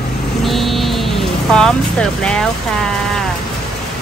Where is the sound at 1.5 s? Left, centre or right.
Centre.